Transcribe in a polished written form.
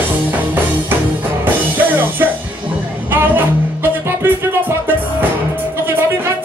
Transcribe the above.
Take it on, say. Awa, go fi papi, fi go pop them. Go fi baby.